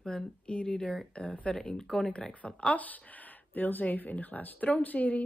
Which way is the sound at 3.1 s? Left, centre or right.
Left.